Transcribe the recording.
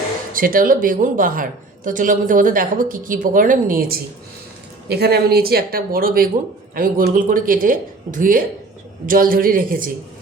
সেটা হলো বেগুন বাহার। তো চলো আমি তোমাদের দেখাবো কী কী উপকরণ আমি নিয়েছি। এখানে আমি নিয়েছি একটা বড় বেগুন, আমি গোল গোল করে কেটে ধুয়ে জল ঝরিয়ে রেখেছি।